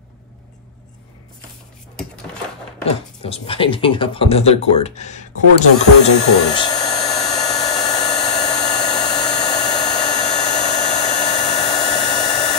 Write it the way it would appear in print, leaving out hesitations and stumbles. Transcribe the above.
Oh, that was binding up on the other cord. Cords on cords on cords.